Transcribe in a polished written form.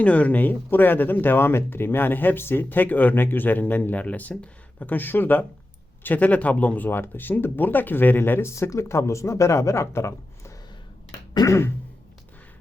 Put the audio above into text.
Örneği buraya dedim devam ettireyim. Yani hepsi tek örnek üzerinden ilerlesin. Bakın şurada çetele tablomuz vardı. Şimdi buradaki verileri sıklık tablosuna beraber aktaralım.